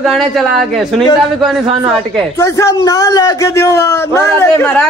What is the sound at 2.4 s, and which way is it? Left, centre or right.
A man's voice, centre.